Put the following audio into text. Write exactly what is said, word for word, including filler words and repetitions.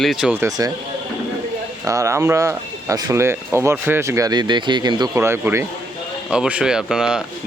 চলতেছে। আর আমরা আসলে ওভারফ্রেশ গাড়ি দেখেই কিন্তু ক্রয় করি। অবশ্যই আপনারা।